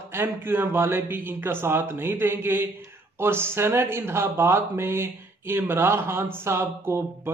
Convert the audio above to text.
MQM वाले भी इनका साथ नहीं देंगे और सेनेट इंतखाबात में इमरान खान साहब को।